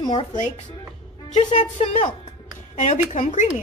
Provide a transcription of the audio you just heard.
More flakes, just add some milk and it'll become creamy.